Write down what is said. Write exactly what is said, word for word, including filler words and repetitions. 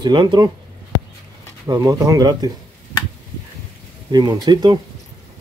Cilantro. Las moscas son gratis. Limoncito.